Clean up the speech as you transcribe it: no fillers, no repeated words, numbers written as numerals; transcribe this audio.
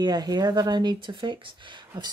Here that I need to fix. I've